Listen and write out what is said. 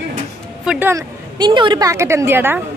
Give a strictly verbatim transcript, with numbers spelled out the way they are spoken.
Food വന്ന് നിന്റെ ഒരു പാക്കറ്റ് എന്തിയാടാ?